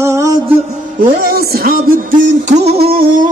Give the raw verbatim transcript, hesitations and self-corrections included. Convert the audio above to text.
وأصحاب الدين.